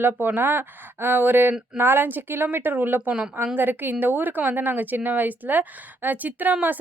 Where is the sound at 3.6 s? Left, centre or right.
Right.